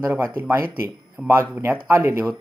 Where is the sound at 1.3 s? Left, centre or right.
Right.